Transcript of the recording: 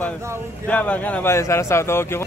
بیا به هغې نه بعد سره سودا وکړي.